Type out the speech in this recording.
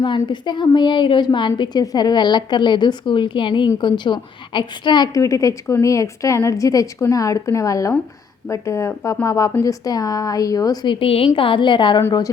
మానిపిస్తే అమ్మయ్య ఈరోజు మానిపించేశారు వెళ్ళక్కర్లేదు స్కూల్కి అని ఇంకొంచెం ఎక్స్ట్రా యాక్టివిటీ తెచ్చుకొని ఎక్స్ట్రా ఎనర్జీ తెచ్చుకొని ఆడుకునే వాళ్ళం. బట్ పాప మా పాపను చూస్తే అయ్యో స్వీటీ ఏం కాదులేరా 2 రోజులు.